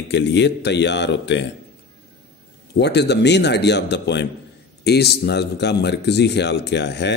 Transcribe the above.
के लिए तैयार होते हैं। What is the main idea of the poem? इस नज्म का मरकजी ख्याल क्या है?